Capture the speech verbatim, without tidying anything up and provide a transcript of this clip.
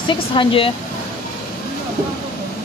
Six hundred.